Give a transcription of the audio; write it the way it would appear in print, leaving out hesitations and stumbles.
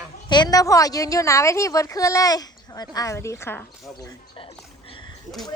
เห็นแต่พ่อยืนอยู่หน้าเวทีเบิดคืนเลยอ้ายสวัสดีค่ะ ครับผม.